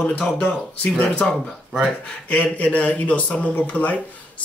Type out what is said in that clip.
And talk dog. See what they were talking about. Right. And you know, some of them were polite.